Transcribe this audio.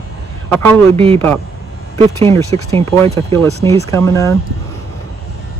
I'll probably be about 15 or 16 points. I feel a sneeze coming on.